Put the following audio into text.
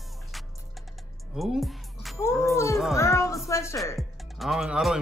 Who? Who is Earl the sweatshirt? I don't.